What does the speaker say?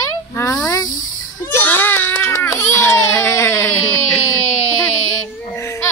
Hi.